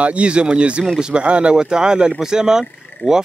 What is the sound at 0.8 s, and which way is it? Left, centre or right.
Speech, centre.